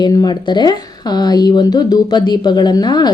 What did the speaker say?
ಏನು ಮಾಡ್ತಾರೆ, ಈ ಒಂದು ಧೂಪ ದೀಪಗಳನ್ನು.